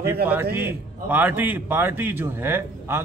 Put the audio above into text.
कि पार्टी जो है।